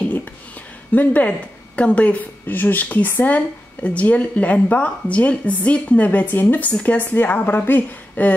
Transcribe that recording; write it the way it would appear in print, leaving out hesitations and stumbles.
الحليب. من بعد كنضيف جوج كيسان ديال العنبه ديال الزيت النباتي، نفس الكاس اللي عابرة به.